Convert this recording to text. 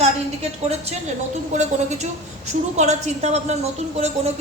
Card indicate করেছেন যে নতুন করে কোনো কিছু শুরু করার চিন্তা ভাবনা, নতুন করে কোনো।